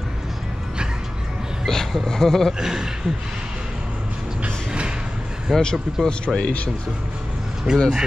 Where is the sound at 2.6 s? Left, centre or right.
Centre.